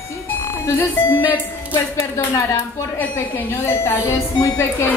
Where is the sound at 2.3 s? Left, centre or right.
Left.